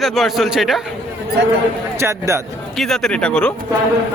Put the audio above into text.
দাঁত বয়স চলছে এটা? চার দাঁত। কি জাতের এটা গরু?